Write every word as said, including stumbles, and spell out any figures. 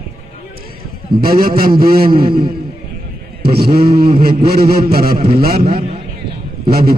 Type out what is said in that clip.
Vaya también pues un recuerdo para Pilar, la.